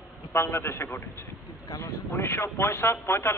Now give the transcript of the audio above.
বাংলাদেশে ঘটেছে। 1945।